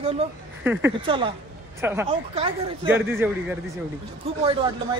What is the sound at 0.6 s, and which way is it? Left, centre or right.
Speech, centre.